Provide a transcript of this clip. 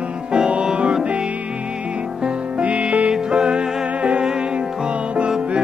For thee. He drank all the